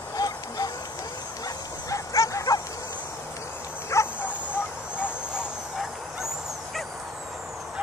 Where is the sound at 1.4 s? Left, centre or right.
Left.